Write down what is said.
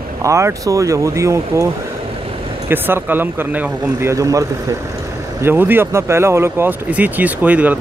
800 यहूदियों को के सर कलम करने का हुक्म दिया जो मर्द थे। यहूदी अपना पहला होलोकॉस्ट इसी चीज़ को ही।